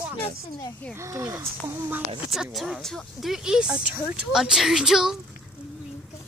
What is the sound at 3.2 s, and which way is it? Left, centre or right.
Speech, centre.